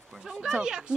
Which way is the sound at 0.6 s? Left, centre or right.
Centre.